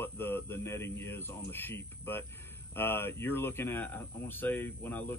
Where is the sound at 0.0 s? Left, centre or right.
Centre.